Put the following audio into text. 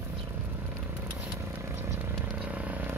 (no speech)